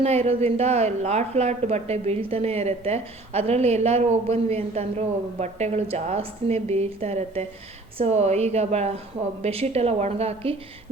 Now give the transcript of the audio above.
ಇರೋದ್ರಿಂದ lot lot ಬಟ್ಟೆ ಬೀಳ್ತಾನೆ ಇರುತ್ತೆ. ಅದರಲ್ಲಿ ಎಲ್ಲರೂ ಹೋಗಿ ಬಂದ್ವಿ ಅಂತಂದರೂ ಬಟ್ಟೆಗಳು ಜಾಸ್ತಿನೇ ಬೀಳ್ತಾ ಇರುತ್ತೆ. ಸೊ ಈಗ ಬೆಡ್ಶೀಟೆಲ್ಲ ಒಣಗಾಕಿ.